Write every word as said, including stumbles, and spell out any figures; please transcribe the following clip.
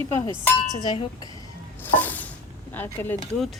হয়েছে। আচ্ছা যাই হোক, নারকেলের দুধ।